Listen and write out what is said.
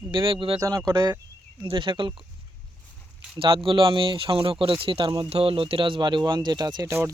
বিবেক বিবেচনা করে যে সকল জাতগুলো আমি সংগ্রহ করেছি তার মধ্যে লতিরাজ বাড়ি ওয়ান যেটা আছে এটা।